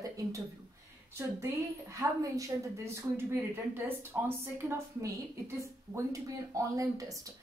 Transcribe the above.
The interview. So they have mentioned that there is going to be a written test on 2nd of May. It is going to be an online test.